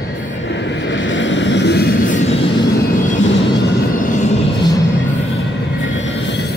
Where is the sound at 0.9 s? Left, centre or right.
Left.